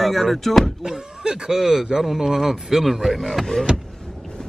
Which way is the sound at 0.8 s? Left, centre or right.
Centre.